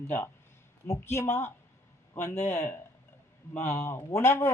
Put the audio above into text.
முக்கியமாக வந்து உணவு.